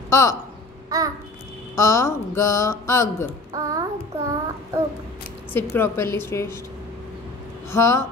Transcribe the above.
A. A. A G Ag. A G Ag. Sit properly, Shreshth. H.